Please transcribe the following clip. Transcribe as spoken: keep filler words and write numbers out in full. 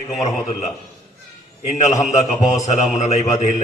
আলাইকুম রহমতুল্লাহ। ইন্নাল হামদা কাফা সালামুন আলা ইবাদিহি।